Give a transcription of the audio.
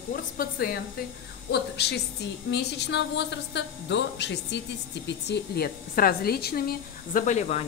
Курс пациенты от 6-месячного возраста до 65 лет с различными заболеваниями.